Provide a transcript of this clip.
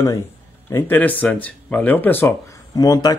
Aí. É interessante. Valeu, pessoal. Vou montar.